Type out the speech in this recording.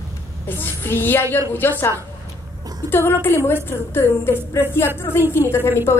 Es fría y orgullosa. Y todo lo que le mueve es producto de un desprecio atroz e infinito hacia mi pobre.